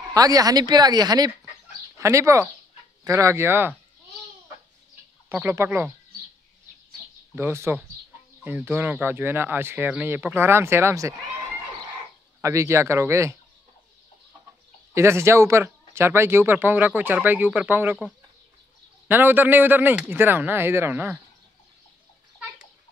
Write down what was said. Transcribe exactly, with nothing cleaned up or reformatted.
आ गया हनीफ, फिर आ गया हनीफ, हनीफ फिर आ गया। पकड़ो पकड़ो दोस्तों, इन दोनों का जो है ना आज खैर नहीं है। पकड़ो आराम से आराम से। अभी क्या करोगे? इधर से जाओ ऊपर, चारपाई के ऊपर पाँव रखो, चारपाई के ऊपर पाँव रखो। ना ना उधर नहीं, उधर नहीं, इधर आओ ना, इधर आओ ना।